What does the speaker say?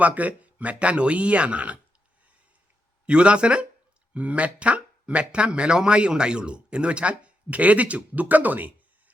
വാക്ക് മെറ്റാനോയിയ എന്നാണ്. യൂദാസിന് മെറ്റ മെലോമായി ഉണ്ടായുള്ളൂ എന്ന് വെച്ചാൽ ഖേദിച്ചു, ദുഃഖം തോന്നി.